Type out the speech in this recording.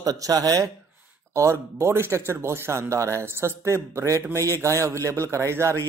अच्छा है और बॉडी स्ट्रक्चर बहुत शानदार है। सस्ते रेट में ये गाय अवेलेबल कराई जा रही।